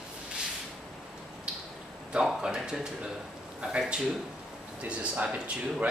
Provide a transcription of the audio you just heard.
Dock connected to the iPad 2. This is iPad 2, right?